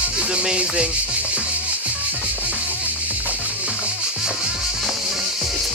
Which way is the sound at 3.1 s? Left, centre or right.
Right.